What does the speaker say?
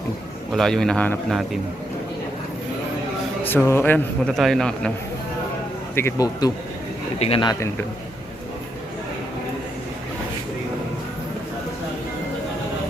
Wala yung hinahanap natin. So, ayan, punta tayo ng ano, ticket booth 2. Titingnan natin doon.